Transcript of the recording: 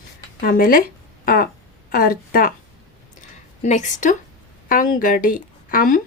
ಆಮೇಲೆ ಅ, ಅರ್ಥ. ನೆಕ್ಸ್ಟು ಅಂಗಡಿ, ಅಂ.